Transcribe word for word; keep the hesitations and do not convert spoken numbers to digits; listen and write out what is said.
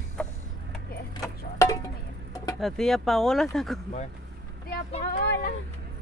La tía Paola está con... Tía Paola.